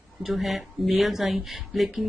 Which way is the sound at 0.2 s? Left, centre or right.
Centre.